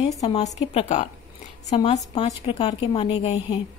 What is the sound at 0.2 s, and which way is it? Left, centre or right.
A woman's voice, centre.